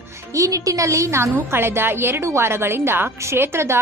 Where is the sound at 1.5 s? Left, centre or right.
Right.